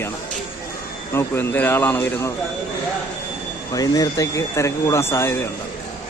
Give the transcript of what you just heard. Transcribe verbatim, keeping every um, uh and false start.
നോക്കൂ, എന്തൊരാളാണ് വരുന്നത്. വൈകുന്നേരത്തേക്ക് തിരക്ക് കൂടാൻ സാധ്യതയുണ്ട്.